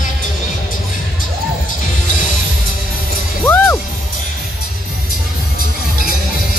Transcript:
Woo!